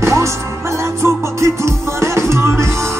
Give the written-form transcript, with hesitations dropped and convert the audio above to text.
Most meleg fokba ki tudna repülni.